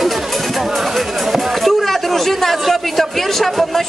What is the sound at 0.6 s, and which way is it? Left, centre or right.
Speech, centre.